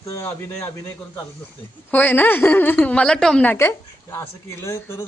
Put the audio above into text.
अभिनय अभिनय करून चालत नसते. होय ना, मला टोमना काय? असं केलं तरच.